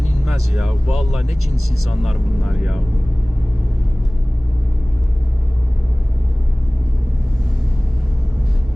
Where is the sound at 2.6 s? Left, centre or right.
Centre.